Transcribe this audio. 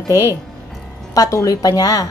Patuloy pa niya.